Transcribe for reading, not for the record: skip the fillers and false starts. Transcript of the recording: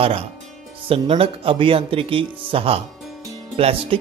12, संगणक अभियांत्रिकी 6, प्लॅस्टिक.